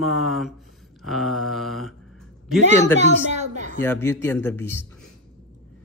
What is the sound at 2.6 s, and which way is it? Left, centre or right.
A woman's voice, right.